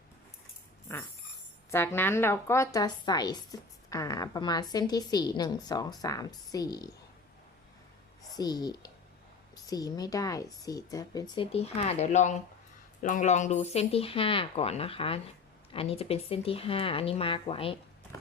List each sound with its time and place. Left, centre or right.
1.7 s a woman's voice: centre
8.4 s a woman's voice: centre
18.1 s a sound: centre